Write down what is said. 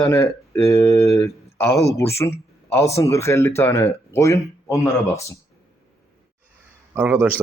Tane ağıl kursun, alsın 40-50 tane koyun, onlara baksın. Arkadaşlar.